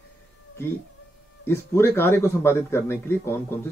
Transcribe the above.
कि इस पूरे कार्य को संपादित करने के लिए कौन कौन से।